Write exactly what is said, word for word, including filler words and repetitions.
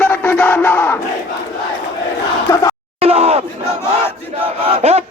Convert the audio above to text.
ঠিকানা। এক।